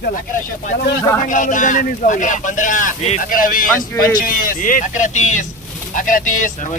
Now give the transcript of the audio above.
1105, 11 10, 11 15, 11 20, 25, 11 30, 11 30.